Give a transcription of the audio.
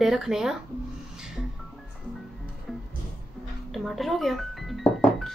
रक्खने आं। टमाटर हो गया।